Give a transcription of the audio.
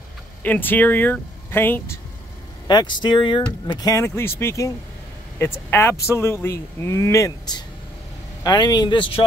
Interior, paint, exterior, mechanically speaking, it's absolutely mint. I mean, this truck.